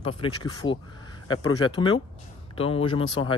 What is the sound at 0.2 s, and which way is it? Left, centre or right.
Speech, centre.